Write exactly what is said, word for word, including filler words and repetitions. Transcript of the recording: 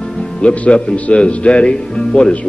Looks up and says, "Daddy, what is